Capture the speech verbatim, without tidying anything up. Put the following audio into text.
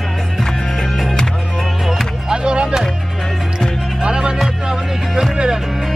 Hadi Orhan Bey. Arabanın etrafında iki dönü verelim.